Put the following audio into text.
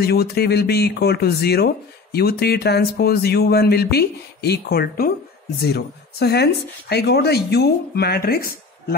U3 will be equal to 0, U3 transpose U1 will be equal to 0. So hence I got the U matrix.